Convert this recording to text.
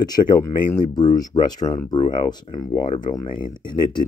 To check out Mainely Brews Restaurant and Brew House in Waterville, Maine, and it did